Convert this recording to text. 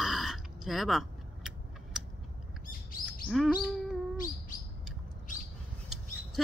대박.